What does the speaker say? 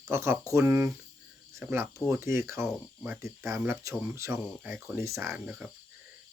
ก็ขอบคุณ สำหรับผู้ที่เข้ามาติดตามรับชมช่องไอคนอีสานนะครับ